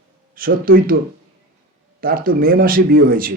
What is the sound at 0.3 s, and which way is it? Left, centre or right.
Speech, right.